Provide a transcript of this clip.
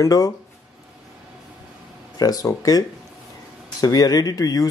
Window, press OK. So we are ready to use.